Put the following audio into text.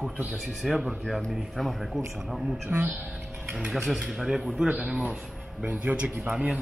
Justo que así sea porque administramos recursos, ¿no? Muchos. En el caso de la Secretaría de Cultura tenemos 28 equipamientos.